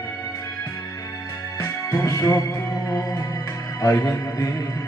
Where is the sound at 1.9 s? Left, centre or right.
Left.